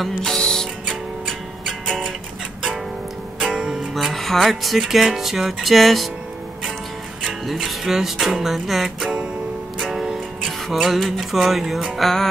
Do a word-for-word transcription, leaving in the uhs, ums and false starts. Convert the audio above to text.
Arms. My heart's against your chest, lips pressed to my neck, falling for your eyes.